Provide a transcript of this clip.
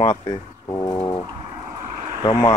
Мати по. Тома.